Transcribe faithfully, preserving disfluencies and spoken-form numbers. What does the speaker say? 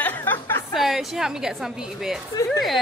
So she helped me get some beauty bits. Period.